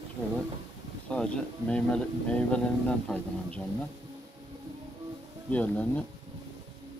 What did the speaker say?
Şöyle sadece meyvelerinden faydalanacağım ben. Diğerlerini.